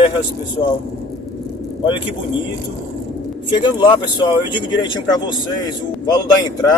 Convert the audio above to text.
Pessoal. Olha que bonito. Chegando lá, pessoal, eu digo direitinho pra vocês o valor da entrada.